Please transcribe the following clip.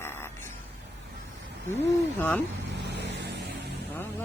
หอม หอม